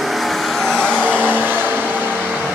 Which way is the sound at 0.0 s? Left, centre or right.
Centre.